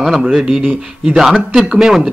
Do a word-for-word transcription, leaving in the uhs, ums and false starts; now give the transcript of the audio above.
நம்மளுடைய டிடி. இது அனைத்திற்குமே வந்து.